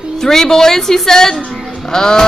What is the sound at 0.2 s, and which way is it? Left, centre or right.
Speech, centre.